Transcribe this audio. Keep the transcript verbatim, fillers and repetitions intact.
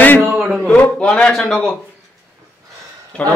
Two one action, ঢোকো।